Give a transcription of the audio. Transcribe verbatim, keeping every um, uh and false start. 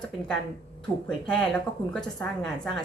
จะเป็นการถูกเผยแพร่แล้วก็คุณก็จะสร้างงานสร้างอา